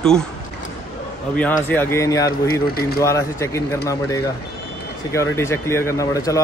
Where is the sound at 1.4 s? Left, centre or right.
Centre.